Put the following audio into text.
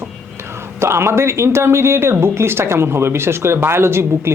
তো আমাদের ইন্টারমিডিয়েটের বুক লিস্টটা কেমন হবে, বিশেষ করে বায়োলজি বুক।